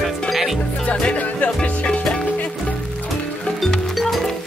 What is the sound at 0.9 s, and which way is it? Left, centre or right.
Music, left.